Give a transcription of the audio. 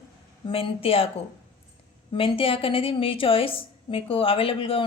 మెంతి ఆకు. మెంతి ఆకు అనేది మీ చాయిస్, మీకు అవైలబుల్గా.